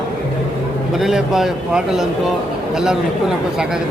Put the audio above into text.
ಮೊದಲನೇ ಪಾರ್ಟಲ್ಲಂತೂ ಎಲ್ಲರೂ ನಕ್ಕು ನಕ್ಕು ಸಾಕಾಗುತ್ತೆ.